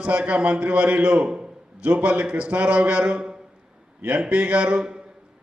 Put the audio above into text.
శాఖ మంత్రివర్యులు జూపల్లి కృష్ణారావు గారు, ఎంపీ గారు.